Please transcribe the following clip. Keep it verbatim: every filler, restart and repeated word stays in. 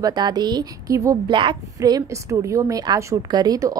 बता दी कि वो black frame studio में आज शूट कर रही तो।